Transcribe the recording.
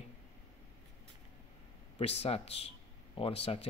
Presets, all the settings.